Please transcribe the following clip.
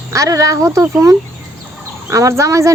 আরে রাখো তো ফোন, আমার জামাই।